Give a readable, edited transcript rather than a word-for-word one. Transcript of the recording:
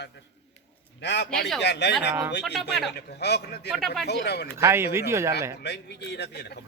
ના પાડી કે આ લઈને આખું વહી ગઈ તો એને હક નથી એને ખવડાવવાની. હા, એ વિડીયો જ હાલે. લઈને વીજી નથી એને ખબર.